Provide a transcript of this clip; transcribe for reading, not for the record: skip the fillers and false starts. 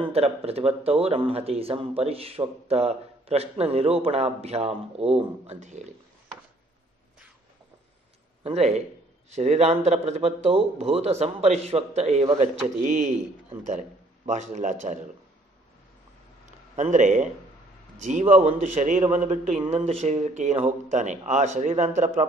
ಪ್ರತಿಪತ್ತೌ ರಂಹತಿ ಸಂಪರಿಷ್ವಕ್ತ ಪ್ರಶ್ನ ನಿರೂಪಣಾಭ್ಯಾಂ ಓಂ ಅಂತ ಹೇಳಿ. ಅಂದರೆ ಶರೀರಾಂತರ ಪ್ರತಿಪತ್ತೌ ಭೂತ ಸಂಪರಿಷ್ವಕ್ತ ಏವ ಗಚ್ಚತಿ ಅಂತಾರೆ ಭಾಷೆಯಲ್ಲಿ ಆಚಾರ್ಯರು. ಅಂದರೆ ಜೀವ ಒಂದು ಶರೀರವನ್ನು ಬಿಟ್ಟು ಇನ್ನೊಂದು ಶರೀರಕ್ಕೆ ಏನು ಹೋಗ್ತಾನೆ, ಆ ಶರೀರಾಂತರ ಪ್ರಾಪ್ತಿ.